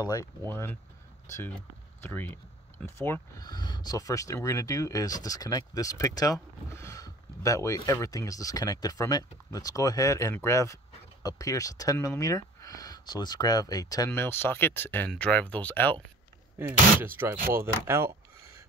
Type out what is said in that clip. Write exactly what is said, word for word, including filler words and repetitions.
Light one, two, three, and four. So first thing we're gonna do is disconnect this pigtail. That way everything is disconnected from it. Let's go ahead and grab a Pierce ten millimeter. So let's grab a ten mil socket and drive those out. And just drive all of them out.